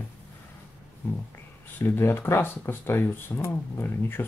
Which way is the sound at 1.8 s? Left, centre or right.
Left.